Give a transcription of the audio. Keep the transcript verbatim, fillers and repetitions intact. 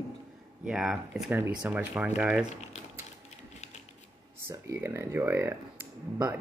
Yeah, it's gonna be so much fun, guys. So you're gonna enjoy it. But